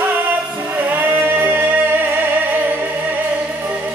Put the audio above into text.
है।